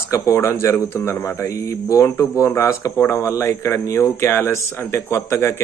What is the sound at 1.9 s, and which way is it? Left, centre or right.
Speech, left.